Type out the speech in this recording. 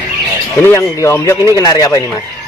Ini yang diombyok ini kenari apa ini, Mas?